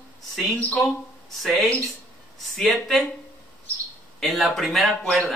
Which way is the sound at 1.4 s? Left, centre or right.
Centre.